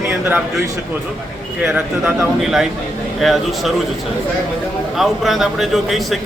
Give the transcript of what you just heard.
અંદર આપ જોઈ શકો છો કે રક્તદાતાઓની લાઈન એ હજુ શરૂ જ છે. આ ઉપરાંત આપણે જો કહી શકીએ.